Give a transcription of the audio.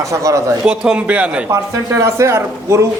আশা করা যায়। প্রথম বেয়ানে। পার্সেন্টের আছে আর গরু।